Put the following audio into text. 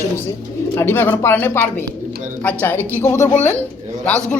আর ডিম এখনো পারে না, পারবে। আচ্ছা, এটা কি কবুতর বললেন? রাসগোল্লা।